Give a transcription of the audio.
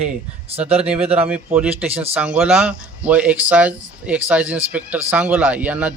सदर निवेदन आम्ही पोलीस स्टेशन सांगोला व एक्साइज इन्स्पेक्टर सांगोला यांना.